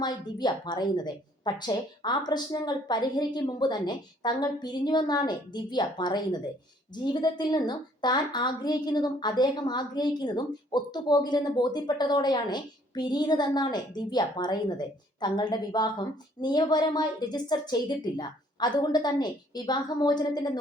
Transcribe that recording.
ദിവ്യ പറയുന്നത്. പക്ഷേ ആ പ്രശ്നങ്ങൾ പരിഹരിക്കും മുമ്പ് തന്നെ തങ്ങൾ പിരിഞ്ഞുവെന്നാണ് ദിവ്യ പറയുന്നത്. ജീവിതത്തിൽ നിന്നും താൻ ആഗ്രഹിക്കുന്നതും അദ്ദേഹം ആഗ്രഹിക്കുന്നതും ഒത്തുപോകില്ലെന്ന് ബോധ്യപ്പെട്ടതോടെയാണ് പിരിയുന്നതെന്നാണ് ദിവ്യ പറയുന്നത്. തങ്ങളുടെ വിവാഹം നിയമപരമായി രജിസ്റ്റർ ചെയ്തിട്ടില്ല. അതുകൊണ്ട് തന്നെ വിവാഹമോചനത്തിന്റെ.